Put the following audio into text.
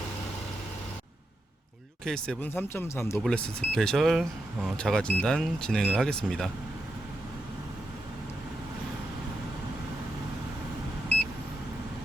K7 3.3 노블레스 스페셜 자가진단 진행을 하겠습니다.